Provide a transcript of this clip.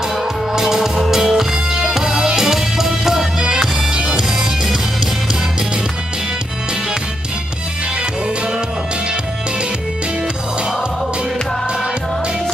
서울 가는.